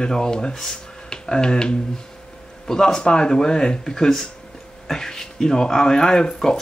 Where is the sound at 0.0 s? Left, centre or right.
Centre.